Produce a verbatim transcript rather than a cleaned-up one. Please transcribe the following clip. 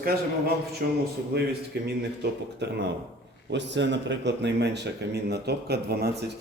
Скажемо вам, в чому особливість камінних топок Тарнава. Ось це, наприклад, найменша камінна топка дванадцять.